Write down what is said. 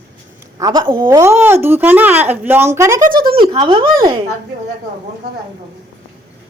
আবার ও দুখানা লঙ্কা রেখেছো তুমি খাবে বলে? শাক দিয়ে ভাজা খাবো, বোন খাবে, আমি খাবো।